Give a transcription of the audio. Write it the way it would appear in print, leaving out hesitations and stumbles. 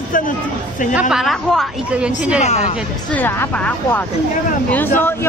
他把它画一个圆圈圈，两个圆圈圈，是啊，他把它画的，比如说。